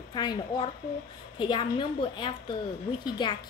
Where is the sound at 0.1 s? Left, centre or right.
Centre.